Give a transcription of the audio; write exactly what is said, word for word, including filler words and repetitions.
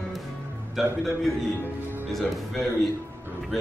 W W E is a very